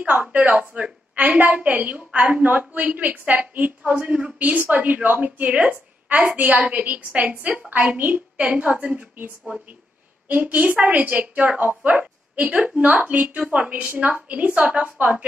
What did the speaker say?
Counter offer and I tell you I am not going to accept 8,000 rupees for the raw materials as they are very expensive. I need 10,000 rupees only. In case I reject your offer, it would not lead to formation of any sort of contract.